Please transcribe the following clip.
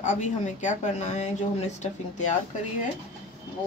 अभी हमें क्या करना है, जो हमने स्टफिंग तैयार करी है वो।